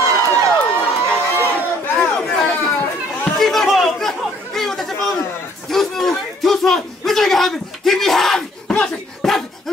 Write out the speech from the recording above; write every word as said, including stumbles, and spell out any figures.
Too smooth, too strong, Mister Happen, keep me happy, Captain.